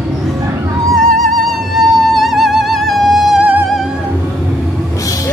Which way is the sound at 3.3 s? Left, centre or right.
Right.